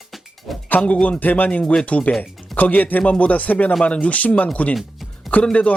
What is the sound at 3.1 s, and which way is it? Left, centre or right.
Speech, left.